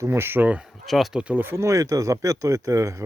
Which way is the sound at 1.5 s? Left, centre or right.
Right.